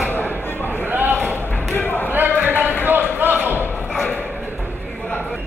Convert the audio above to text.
Μπράβο. Πρέπει να είναι μπράβο.